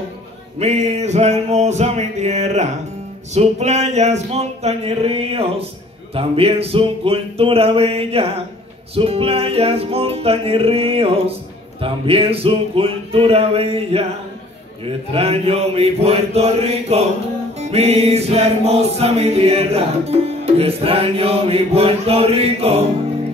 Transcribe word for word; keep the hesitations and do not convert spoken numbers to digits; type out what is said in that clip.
Mi isla hermosa, mi tierra, sus playas, montañas y ríos, también su cultura bella, sus playas, montañas y ríos, también su cultura bella. Yo extraño mi Puerto Rico, mi isla hermosa, mi tierra. Yo extraño mi Puerto Rico.